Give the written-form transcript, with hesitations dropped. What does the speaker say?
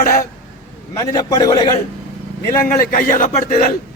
மனித படுகொலைகள், நிலங்களை கையகப்படுத்துதல்.